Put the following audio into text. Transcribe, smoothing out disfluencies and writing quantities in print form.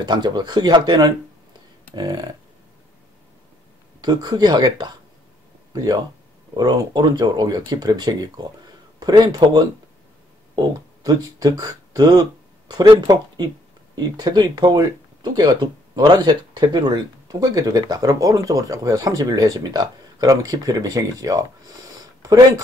당초보다 크기 확대는 더 크게 하겠다. 그죠? 그럼 오른쪽으로 옮겨 키프레임 생기고, 프레임 폭은 더 프레임 폭, 이 테두리 폭을 두께가 노란색 테두리를 두껍게 두겠다. 그럼 오른쪽으로 조금 해서 31로 했습니다. 그러면 키프레임이 생기지요. 프레임.